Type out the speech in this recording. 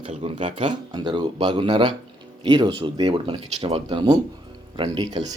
కలుగును కాక. అందరూ బాగున్నారా? ఈరోజు దేవుడు మనకిచ్చిన వాగ్దానము రండి కలిసి.